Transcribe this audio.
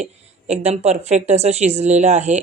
एकदम परफेक्ट असं शिजलेलं आहे.